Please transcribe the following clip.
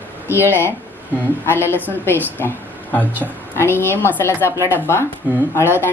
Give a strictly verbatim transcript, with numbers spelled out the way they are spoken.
तीळ आहे, हम्म. आलं लसूण पेस्ट आहे. अच्छा. आणि हे मसाल्याचा आपला डब्बा, हम्म. हळद.